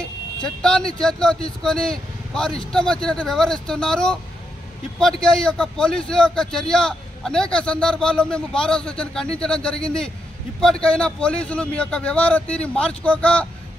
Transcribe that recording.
చట్టాన్ని చేతిలో తీసుకొని వారు ఇష్టం వచ్చినట్టు వ్యవహరిస్తున్నారు. ఇప్పటికే ఈ యొక్క పోలీసుల యొక్క చర్య అనేక సందర్భాల్లో మేము బార్ అసోసియేషన్ ఖండించడం జరిగింది. ఇప్పటికైనా పోలీసులు మీ యొక్క వ్యవహార తీరు మార్చుకోక.